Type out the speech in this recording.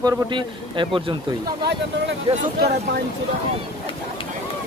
পর্বটি এ পর্যন্তই।